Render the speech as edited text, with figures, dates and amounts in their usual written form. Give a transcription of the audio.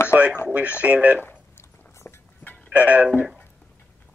Like we've seen it, and.